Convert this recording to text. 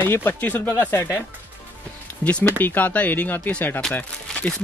ये 25 रुपये का सेट है, जिसमें टीका आता है, इयरिंग आती है, सेट आता है।